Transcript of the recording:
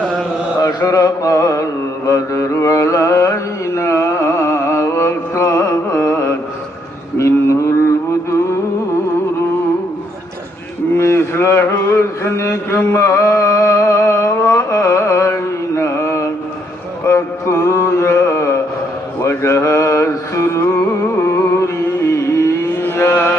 أشرق البدر علينا واكتفت منه البدور، مثل حسنك ما رأينا قط يا وجه السرور. يا.